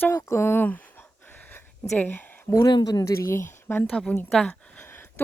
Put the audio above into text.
조금 이제 모르는 분들이 많다 보니까.